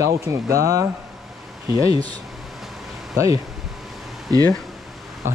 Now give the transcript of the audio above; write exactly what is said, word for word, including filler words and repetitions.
Dá, o que não dá. E é isso. Tá aí. E